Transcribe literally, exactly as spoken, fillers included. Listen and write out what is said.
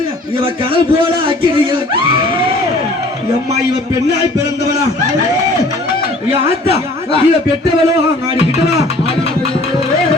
இவ கடல் போல அக்கினியில் எம்மா இவ பெண்ணாய் பிறந்தவளா? ஆத்தா இவ பெற்றவளோ ஆடிக்கிட்டவா?